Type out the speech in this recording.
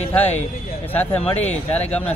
થાય એ સાથે મળી ચારે ગામના.